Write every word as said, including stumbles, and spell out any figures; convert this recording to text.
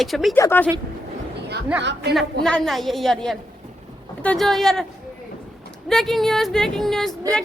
બીજો તો છે. ના ના ના ના યાર યાર, તો જો યાર, breaking news, breaking news, breaking.